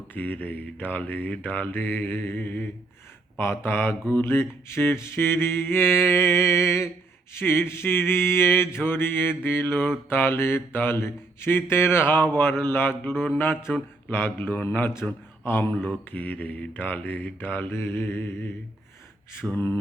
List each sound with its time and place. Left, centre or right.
0.1 s mantra: left
3.3 s mantra: left
19.5 s mantra: left